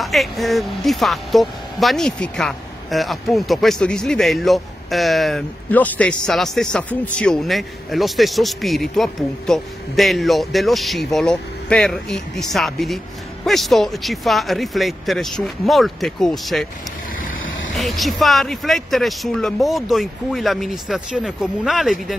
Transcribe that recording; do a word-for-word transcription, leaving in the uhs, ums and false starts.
E eh, di fatto vanifica eh, appunto questo dislivello eh, lo stessa, la stessa funzione, eh, lo stesso spirito appunto dello, dello scivolo per i disabili. Questo ci fa riflettere su molte cose e ci fa riflettere sul modo in cui l'amministrazione comunale evidentemente